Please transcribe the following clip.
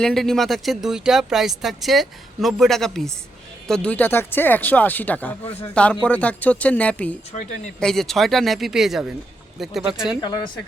থাইল্যান্ডের নিমা থাকছে দুইটা, প্রাইস থাকছে 90 টাকা পিস। তো দুইটা থাকছে 180 টাকা। তারপরে থাকছে হচ্ছে ন্যাপি, এই যে 6টা ন্যাপি পেয়ে যাবেন, দেখতে পাচ্ছেন। কালার আছে।